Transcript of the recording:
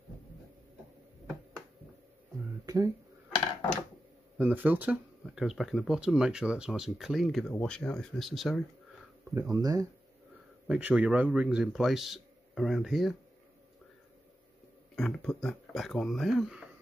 Okay. Then the filter, that goes back in the bottom. Make sure that's nice and clean. Give it a wash out if necessary. Put it on there. Make sure your O-ring's in place around here. And put that back on there.